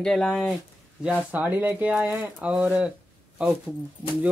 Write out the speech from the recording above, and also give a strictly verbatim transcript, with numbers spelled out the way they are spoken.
के लाए या साड़ी लेके आए हैं और, और जो।